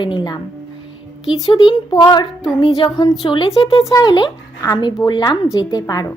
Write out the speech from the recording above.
নিলাম। কিছুদিন পর তুমি যখন চলে যেতে চাইলে আমি বললাম যেতে পারো।